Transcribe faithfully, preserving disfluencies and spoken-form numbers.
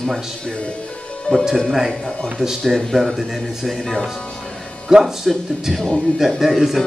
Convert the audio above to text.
My spirit. But tonight I understand better than anything else. God said to tell you that there is a